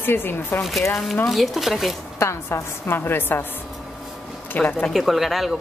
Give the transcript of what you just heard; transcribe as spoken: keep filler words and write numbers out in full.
Y me fueron quedando. ¿Y esto para qué es? Tanzas más gruesas. Que las tenés que colgar algo.